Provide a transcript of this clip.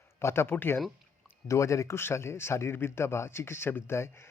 পাতাপুটিয়ান 2021 সালে শারীরবিদ্যা বা চিকিৎসাবিদ্যায়